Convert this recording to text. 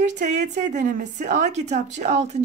Bir TYT denemesi A kitapçı 6.